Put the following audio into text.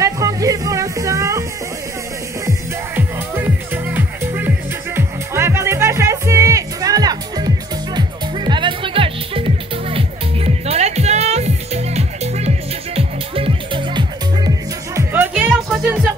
Tranquille pour l'instant. On va faire des pas chassés par là, à votre gauche. Dans l'autre sens. Ok, on se retourne sur